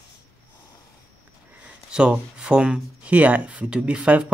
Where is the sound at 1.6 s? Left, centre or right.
Centre.